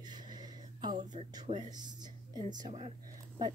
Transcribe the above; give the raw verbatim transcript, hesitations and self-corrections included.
Oliver Twist, and so on. But